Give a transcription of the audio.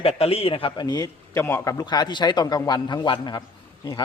แบตเตอรี่นะครับ อันนี้จะเหมาะกับลูกค้าที่ใช้ตอนกลางวันทั้งวันนะครับนี่ครับ